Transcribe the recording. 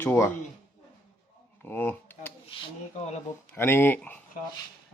ชัวร์ โอ้ ครับ อันนี้ก็ระบบ อันนี้ ครับ